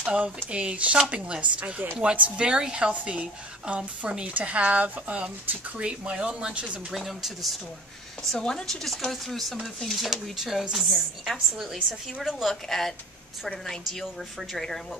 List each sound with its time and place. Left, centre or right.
0.0 s a woman's voice: right
6.9 s speech: centre
8.2 s speech: centre
10.3 s speech: centre
14.5 s speech: centre